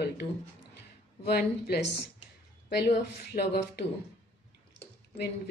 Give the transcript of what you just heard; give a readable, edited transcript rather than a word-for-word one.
To 1 plus value of log of 2 when.